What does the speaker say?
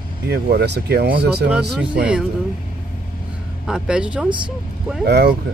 E agora? Essa aqui é 11, Só essa é 11,50. Traduzindo. Ah, pede de 11,50. Ah, ok.